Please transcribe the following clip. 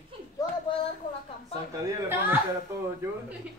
Yo le voy a dar con la campana. Zancadilla le puedo meter a todos yo.